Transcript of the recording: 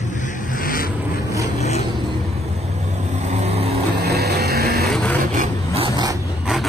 (no speech)